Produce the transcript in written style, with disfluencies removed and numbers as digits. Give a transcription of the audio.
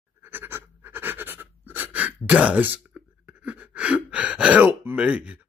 Guys, help me.